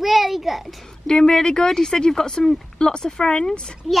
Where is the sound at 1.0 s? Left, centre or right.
Left.